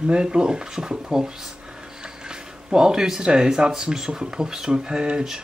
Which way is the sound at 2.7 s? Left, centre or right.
Centre.